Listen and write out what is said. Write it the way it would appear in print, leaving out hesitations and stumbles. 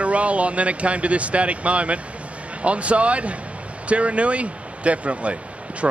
Roll on, then it came to this static moment. Onside, Turinui? Definitely.